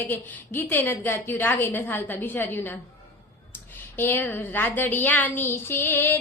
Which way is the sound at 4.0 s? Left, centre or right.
Left.